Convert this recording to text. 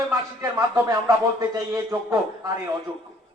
মার্কশিটের মাধ্যমে আমরা বলতে চাই এ যোগ্য আর এ অযোগ্য।